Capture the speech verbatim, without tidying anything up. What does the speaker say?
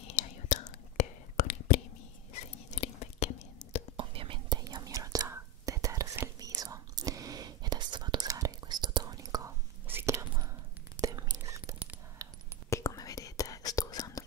Aiuta anche con i primi segni dell'invecchiamento. Ovviamente io mi ero già detersa il viso e adesso vado ad usare questo tonico, si chiama The Mist, che come vedete sto usando.